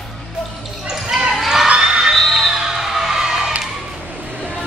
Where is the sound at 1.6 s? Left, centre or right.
Centre.